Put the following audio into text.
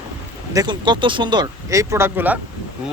দেখুন কত সুন্দর এই প্রোডাক্টগুলা।